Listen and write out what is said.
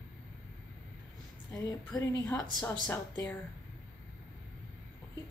I didn't put any hot sauce out there.